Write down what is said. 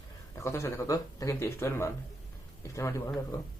কত আসে দেখো তো, এটা কিন্তু S2 এর মান, S2 এর মানটি মনে রাখো।